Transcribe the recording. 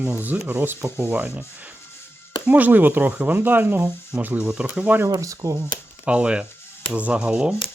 З розпакування. Можливо, трохи вандального, можливо, трохи варварського, але загалом.